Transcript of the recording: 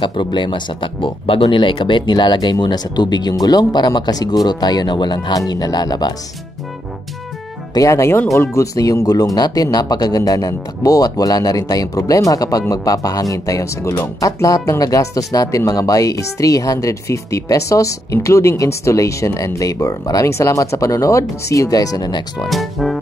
Problema sa takbo. Bago nila ikabit, nilalagay muna sa tubig yung gulong para makasiguro tayo na walang hangin na lalabas. Kaya ngayon, all goods na yung gulong natin, napakaganda ng takbo at wala na rin tayong problema kapag magpapahangin tayo sa gulong. At lahat ng nagastos natin, mga bay, is 350 pesos, including installation and labor. Maraming salamat sa panonood. See you guys on the next one.